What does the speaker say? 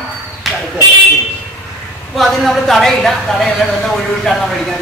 അപ്പോൾ അതിന് നമ്മൾ തടയില്ല, തടയില്ല, ഒഴിവിട്ടാണ് നമ്മൾ ഇരിക്കുന്നത്.